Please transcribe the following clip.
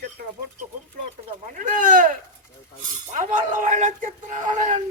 ಚಿತ್ರ ಬೊಟ್ಟು ಕುಂಪ್ಲೋಟದ ಮನಡು ಮಾಮಲ್ಲ ಚಿತ್ರ.